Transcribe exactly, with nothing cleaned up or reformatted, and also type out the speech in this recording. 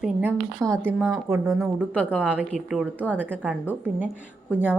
പിന്നെ ഫാത്തിമ കൊണ്ടുവന്ന ഉടുപ്പൊക്കെ വാവയ്ക്ക് ഇട്ട് കൊടുത്തു, അതൊക്കെ കണ്ടു. പിന്നെ കുഞ്ഞാവ.